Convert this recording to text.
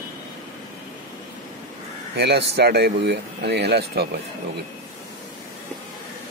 ह्याला स्टार्ट आहे बघूया आणि ह्याला स्टॉप आहे. ओके.